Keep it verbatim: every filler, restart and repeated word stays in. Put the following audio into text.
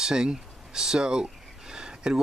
So in